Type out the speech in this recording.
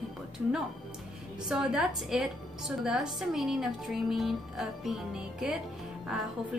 People to know. So that's it. So that's the meaning of dreaming of being naked. Hopefully.